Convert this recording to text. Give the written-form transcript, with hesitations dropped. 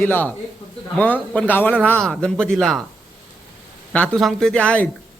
मग पण गावाला राहा गणपतीला. नातू सांगतोय ते ऐक.